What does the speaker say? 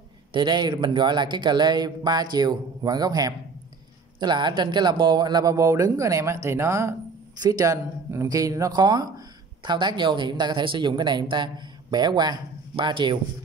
Thì đây mình gọi là cái cà lê 3 chiều vặn góc hẹp. Tức là ở trên cái lavabo đứng của anh em á, thì nó phía trên khi nó khó thao tác vô thì chúng ta có thể sử dụng cái này, chúng ta bẻ qua 3 chiều.